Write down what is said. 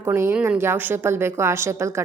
ಮಾಡ್ಕೊಂಡಿದ್ದೀನಿ. ನನಗೆ ಯಾವ ಶೇಪಲ್ಲಿ ಬೇಕೋ ಆ ಶೇಪಲ್ಲಿ ಕಟ್.